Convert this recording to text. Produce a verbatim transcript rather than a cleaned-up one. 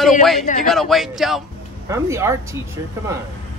Gotta wait. You gotta wait, jump. I'm the art teacher. Come on.